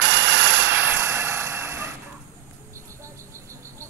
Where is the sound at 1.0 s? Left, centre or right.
Right.